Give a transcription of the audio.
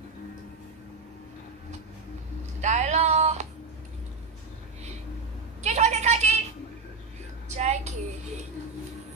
来喽！接开始，再去。